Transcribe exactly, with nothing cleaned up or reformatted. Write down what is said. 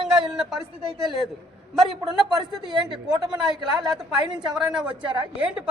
వెళ్ళిన పరిస్థితి అయితే లేదు. మరి ఇప్పుడున్న పరిస్థితి ఏంటి? కూటమి నాయకులా లేకపోతే పైనుంచి ఎవరైనా వచ్చారా ఏంటి?